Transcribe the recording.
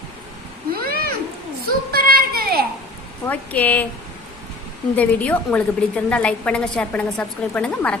சூப்பரா இருக்குது. ஓகே, இந்த வீடியோ உங்களுக்கு பிடித்திருந்தால் லைக் பண்ணுங்க, ஷேர் பண்ணுங்க, சப்ஸ்கிரைப் பண்ணுங்க. மறக்காம.